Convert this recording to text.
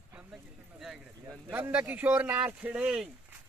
Nandkishor Narkhede.